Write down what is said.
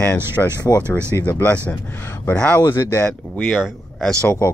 Hands stretched forth to receive the blessing. But how is it that we are, as so-called